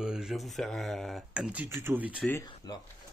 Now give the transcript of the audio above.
Je vais vous faire un petit tuto vite fait. Là.